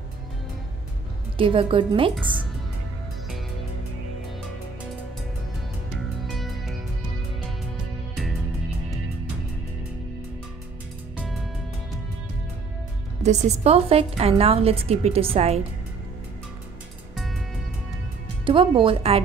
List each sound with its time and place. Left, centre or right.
1.4 s a woman's voice: right
6.2 s music: centre
13.2 s a woman's voice: right
18.4 s a woman's voice: right